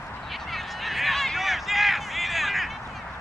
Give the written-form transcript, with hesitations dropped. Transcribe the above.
Yes, yours, yes! Beat him.